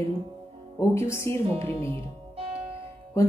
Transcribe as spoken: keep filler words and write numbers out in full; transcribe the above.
Ou que o sirvam primeiro. Quando